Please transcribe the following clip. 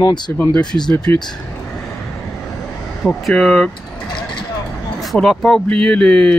Ces bandes de fils de pute. Donc, faudra pas oublier les.